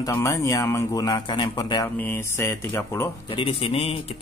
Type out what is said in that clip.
Teman-teman yang menggunakan handphone Realme C30, jadi di sini kita